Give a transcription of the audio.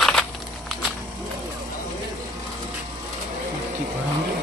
কি গরম রে।